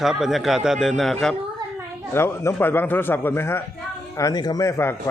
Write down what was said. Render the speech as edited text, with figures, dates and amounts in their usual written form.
ครับบรรยากาศตาเดินนาครับ แล้วน้องปัดวางโทรศัพท์ก่อนไหมฮะ อันนี้ครับแม่ฝาก